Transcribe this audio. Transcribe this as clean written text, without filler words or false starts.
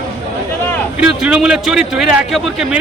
এটা তৃণমূলের চরিত্র, এরা একে অপরকে মেরে।